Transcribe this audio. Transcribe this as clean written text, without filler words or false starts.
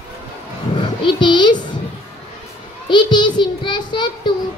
It is interested to.